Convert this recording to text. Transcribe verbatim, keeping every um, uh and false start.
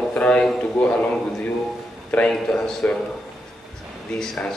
Try to go along with you, trying to answer these answers.